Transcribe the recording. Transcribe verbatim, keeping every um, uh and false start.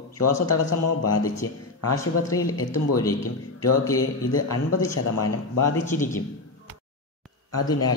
ശ്വാസതടസ്സമോ ബാധിച്ച് ആശുപത്രിയിൽ എത്തുമ്പോഴേക്കും രോഗിയെ ഇത് അൻപത് ശതമാനം ബാധിച്ചിരിക്കും. അതിനാൽ.